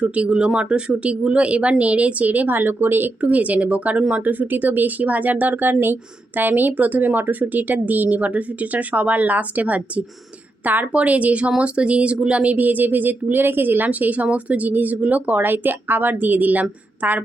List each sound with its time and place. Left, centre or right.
0.0 s speech: right
3.2 s speech: right
15.4 s speech: right